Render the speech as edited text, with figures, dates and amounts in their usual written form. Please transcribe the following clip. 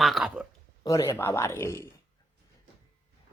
কাপড়। ওরে বাবা রে।